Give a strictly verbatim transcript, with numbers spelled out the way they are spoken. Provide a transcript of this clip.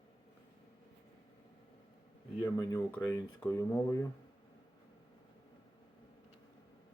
Є меню українською мовою.